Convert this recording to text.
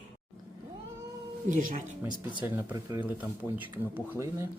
Лежать. Ми спеціально прикрили тампончиками пухлини.